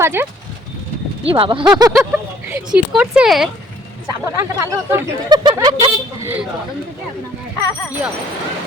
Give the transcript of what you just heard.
বাজে। কি বাবা, শীত করছে। চাদর আনতে ভালো হতো। কি অবস্থা?